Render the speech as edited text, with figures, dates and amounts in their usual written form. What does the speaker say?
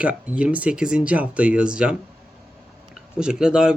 28. Haftayı yazacağım. Bu şekilde daha